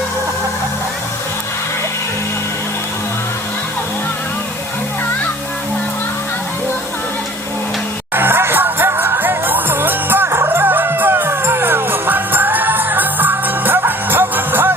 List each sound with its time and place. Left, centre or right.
8.1 s music: right